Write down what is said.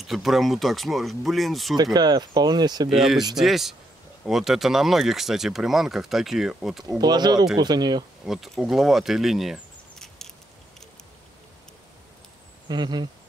Ты прям вот так смотришь, блин, супер. Такая вполне себе И обычная. Здесь, вот это на многих, кстати, приманках такие вот угловатые. Положи руку за нее. Вот угловатые линии. Угу.